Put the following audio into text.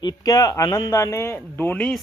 इतक्या आनंदाने दोन्ही.